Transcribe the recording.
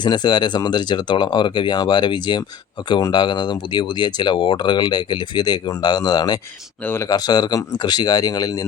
ബിസിനസ്സുകാരെ സംബന്ധിച്ചിടത്തോളം അവർക്ക് വ്യാപാര വിജയം ഒക്കെ ഉണ്ടാകുന്നതും പുതിയ പുതിയ ചില ഓർഡറുകളുടെയൊക്കെ ലഭ്യതയൊക്കെ ഉണ്ടാകുന്നതാണ്. അതുപോലെ കർഷകർക്കും കൃഷി കാര്യങ്ങളിൽ നിന്ന്.